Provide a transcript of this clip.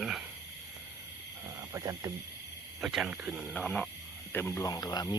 พระจันทร์เต็ม พระจันทร์ขึ้นนะครับเนาะเต็มดวงแต่ว่ามี